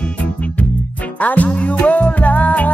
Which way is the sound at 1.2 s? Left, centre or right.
Left.